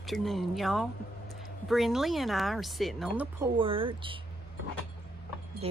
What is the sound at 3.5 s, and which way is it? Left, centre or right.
Speech, centre.